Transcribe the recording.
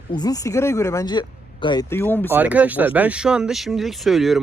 Uzun sigaraya göre bence gayet de yoğun bir sigara. Arkadaşlar, ben şu anda şimdilik söylüyorum.